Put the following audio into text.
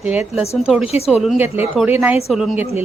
लसूण थोडीशी सोलून घेतली, थोडी नाही सोलून घेतलेली.